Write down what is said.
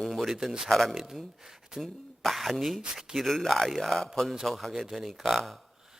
동물이든 사람이든 하여튼 많이 새끼를 낳아야 번성하게 되니까.